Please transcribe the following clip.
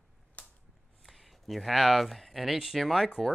You have an HDMI cord.